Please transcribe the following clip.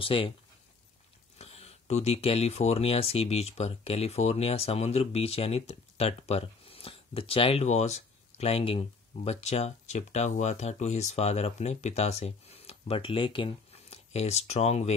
से, to the California sea beach पर, California समुद्र बीच यानी तट पर। The child was clinging, बच्चा चिपटा हुआ था, to his father, अपने पिता से। बट लेकिन, ए स्ट्रॉन्ग।